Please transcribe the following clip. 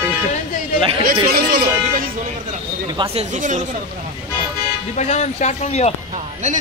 Solo solo. Bipasha ji solo. Bipasha ma'am, start from here. नहीं।